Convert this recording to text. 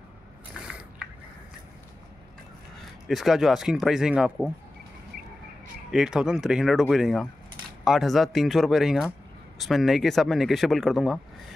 इसका जो asking price रहेगा आपको 8300 रुपये रहेगा, 8300 रुपये रहेगा। उसमें नए के हिसाब में नेगोशिएबल कर दूंगा।